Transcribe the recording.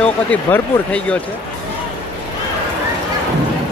લોકોથી ભરપૂર થઈ ગયો છે.